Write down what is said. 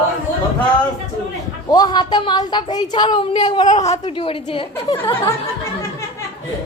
ও হাতে মালটা পেয়েছে আর অমনি একবার ওর হাত উঠে পড়েছে।